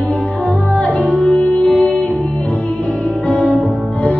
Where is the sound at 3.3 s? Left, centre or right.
Left.